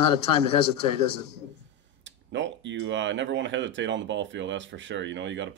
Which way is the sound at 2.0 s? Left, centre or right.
Right.